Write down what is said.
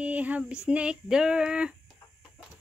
We have snake there.